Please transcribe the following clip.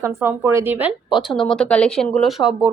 Confirm করে দিবেন। পছন্দ মতো কালেকশনগুলো সব।